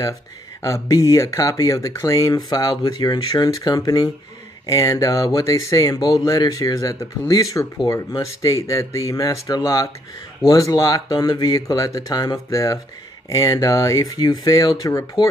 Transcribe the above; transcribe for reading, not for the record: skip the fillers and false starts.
Theft. B, a copy of the claim filed with your insurance company. And what they say in bold letters here is that the police report must state that the Masterlock was locked on the vehicle at the time of theft. And if you fail to report